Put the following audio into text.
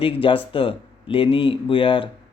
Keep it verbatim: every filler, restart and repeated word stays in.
जास्त लेणी, भुयार.